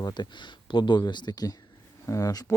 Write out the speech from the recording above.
Плодові ось такі шпори.